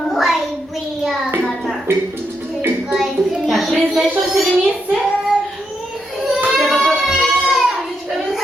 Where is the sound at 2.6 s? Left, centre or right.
Right.